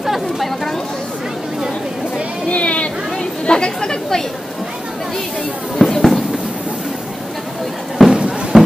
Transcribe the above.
ソラ先輩わからん。ねえ、バカクソかっこいい。